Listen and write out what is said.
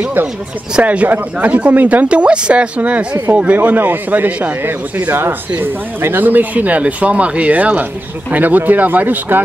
Sérgio, aqui comentando tem um excesso, né? Se for ver ou não, você vai deixar? É, eu vou tirar. Ainda não mexi nela, eu só amarrei ela, ainda vou tirar vários cachos.